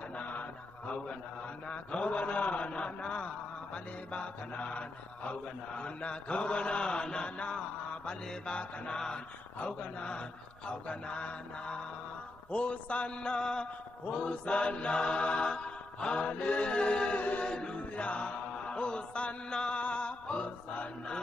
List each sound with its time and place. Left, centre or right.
0.2 s mantra: left
1.7 s mantra: left
8.9 s a sound: centre
9.6 s mantra: left
19.5 s music: left